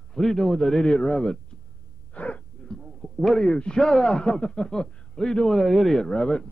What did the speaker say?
What are you doing with that idiot rabbit? What are you? Shut up! What are you doing with that idiot rabbit?